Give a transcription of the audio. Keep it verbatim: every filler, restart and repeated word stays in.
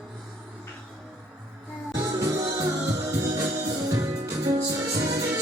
(no speech)